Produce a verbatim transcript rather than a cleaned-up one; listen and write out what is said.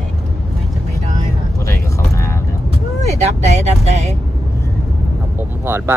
ไม่จะไม่ได้ละ บ่ได้กับเขานาแล้ว เฮ้ยดับใดดับใด ครับผมหอดบ้าน